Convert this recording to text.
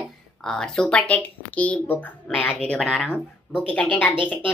और super TET की book मैं आज वीडियो बना रहा हूँ। बुक के कंटेंट आप देख सकते हैं।